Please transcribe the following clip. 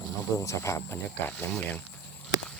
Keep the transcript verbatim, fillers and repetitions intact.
มาเบิ่งสภาพบรรยากาศยามแลง